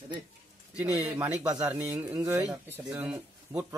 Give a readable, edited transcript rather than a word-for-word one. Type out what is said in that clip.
Chini Manik Bazar ni wngwi chwng vote.